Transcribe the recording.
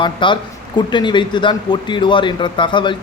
மாட்டார், கூட்டணி வைத்துதான் போட்டியிடுவார் என்ற தகவல்.